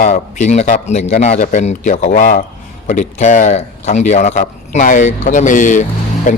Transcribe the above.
Pink นะครับหนึ่งก็น่าจะเป็นเกี่ยวกับว่าผลิตแค่ครั้งเดียวนะครับข้างในก็จะมีเป็น